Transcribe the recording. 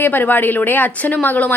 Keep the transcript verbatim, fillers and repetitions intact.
പരിപാടിയിലൂടെ അച്ഛനും മകളുമായി.